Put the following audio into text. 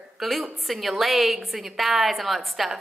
glutes and your legs and your thighs and all that stuff.